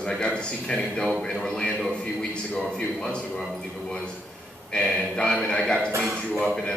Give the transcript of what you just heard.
I got to see Kenny Dope in Orlando a few weeks ago, a few months ago, I believe it was. And Diamond, I got to meet you up in